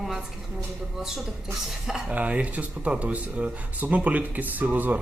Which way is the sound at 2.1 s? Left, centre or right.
Centre.